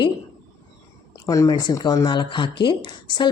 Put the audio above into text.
ಒಣಮೆಣ್ಸಿನ್ಕಾಯಿ ಒಂದು 4 ಹಾಕಿ ಸ್ವಲ್ಪ.